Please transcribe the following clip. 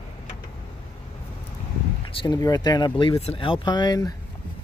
It's going to be right there, and I believe it's an Alpine.